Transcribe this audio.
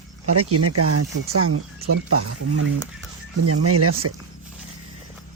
ภารกิจในการปลูกสร้างสวนป่าผมมันยังไม่แล้วเสร็จ